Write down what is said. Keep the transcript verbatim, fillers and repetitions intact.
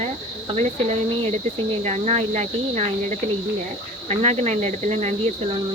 அவ்வளோ செலவுமே எடுத்து செஞ்ச எங்கள் அண்ணா இல்லாட்டி நான் இந்த இடத்துல இல்லை. அண்ணாக்கு நான் இந்த இடத்துல நன்றியை சொல்லணும்.